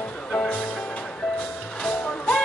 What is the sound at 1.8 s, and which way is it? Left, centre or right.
Music, centre.